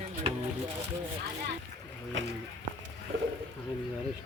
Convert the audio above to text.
9, 28, 28.